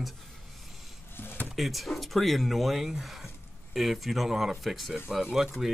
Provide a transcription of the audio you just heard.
It's pretty annoying if you don't know how to fix it, but luckily